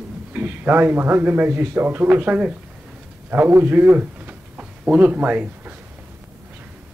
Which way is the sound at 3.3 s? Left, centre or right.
Right.